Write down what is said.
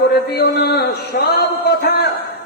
করে দিও না, সব কথা।